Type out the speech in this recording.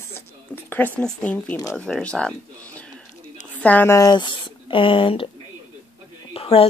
Christmas themed Fimos. There's Santa's and presents.